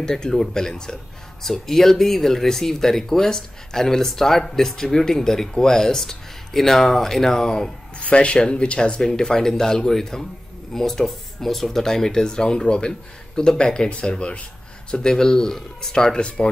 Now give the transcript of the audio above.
That load balancer. So ELB will receive the request and will start distributing the request in a fashion which has been defined in the algorithm. Most of the time it is round robin to the backend servers. So they will start responding.